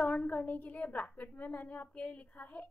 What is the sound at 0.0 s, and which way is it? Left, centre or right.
Speech, left.